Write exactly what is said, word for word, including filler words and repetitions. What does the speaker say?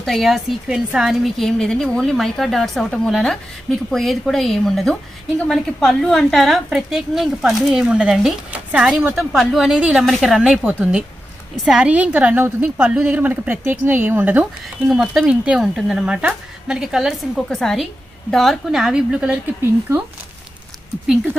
పోతాయా సీక్వెన్సా అని మీకు ఏం లేదండి. Only mica dots అవటం మూలన మీకు పోయేది కూడా ఏముండదు. ఇంకా మనకి పళ్ళు అంటారా, ప్రత్యేకంగా ఇంకా పళ్ళు ఏముండదండి. శారీ మొత్తం పళ్ళు అనేది ఇలా మనకి రన్ అయిపోతుంది. శారీ ఇంకా రన్ అవుతుంది. పళ్ళు దగ్గర మనకి ప్రత్యేకంగా ఏమి ఉండదు. ఇంక మొత్తం ఇంతే ఉంటుందన్నమాట. మనకి కలర్స్ ఇంకొకసారి dark navy blue కలర్కి పింక్, పింక్.